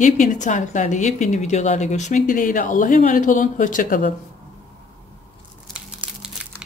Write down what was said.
Yepyeni tariflerle, yepyeni videolarla görüşmek dileğiyle. Allah'a emanet olun. Hoşça kalın.